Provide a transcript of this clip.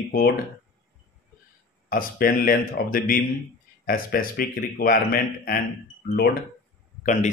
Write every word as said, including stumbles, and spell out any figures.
Code, a span length of the beam, a specific requirement and load condition.